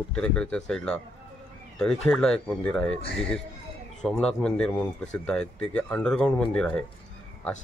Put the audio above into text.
उत्तरेकडच्या साईडला तळीखेडला एक मंदिर आहे, जे की सोमनाथ मंदिर म्हणून प्रसिद्ध आहे, ते की अंडरग्राऊंड मंदिर आहे. अशा.